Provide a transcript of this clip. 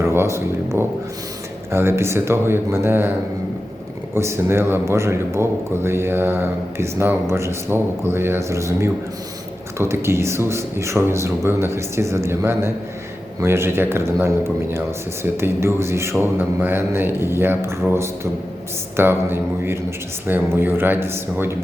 Дарував свою любов. Але після того, як мене осінила Божа любов, коли я пізнав Боже Слово, коли я зрозумів, хто такий Ісус і що Він зробив на хресті задля мене, моє життя кардинально помінялося. Святий Дух зійшов на мене, і я просто став неймовірно щасливим. Мою радість сьогодні.